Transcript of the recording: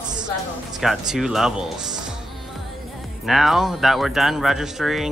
It's got two levels. Now that we're done registering